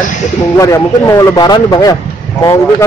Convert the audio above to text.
Semingguan ya, mungkin mau lebaran nih Bang ya. Mau ini.